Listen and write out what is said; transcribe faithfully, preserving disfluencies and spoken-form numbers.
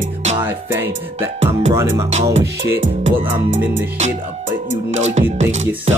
My fame, that I'm running my own shit. Well, I'm in the shit up, but you know you think you're so.